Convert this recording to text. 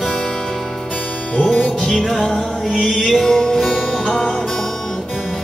大きな家を払った。